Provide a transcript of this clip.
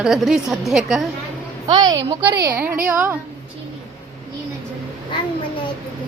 ಅದ್ರಿ ಸದ್ಯಕ್ಕ. ಓಯ್ ಮುಖರಿ ಹಿಡಿಯೋ. ನಂಗೆ ಮನೆ.